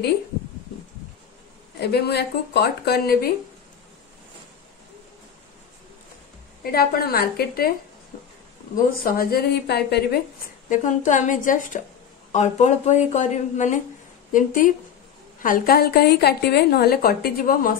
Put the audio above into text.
ଏବେ ମୁଁ ୟାକୁ କଟ୍ କରିନେବି। ଏଇଟା ଆପଣ ମାର୍କେଟରେ ବହୁତ ସହଜରେ ହିଁ ପାଇପାରିବେ। ଦେଖନ୍ତୁ, ଆମେ ଜଷ୍ଟ ଅଳ୍ପ ଅଳ୍ପ ହିଁ କରି, ମାନେ ଯେମିତି ହାଲକା ହାଲକା ହିଁ କାଟିବେ, ନହେଲେ କଟିଯିବ।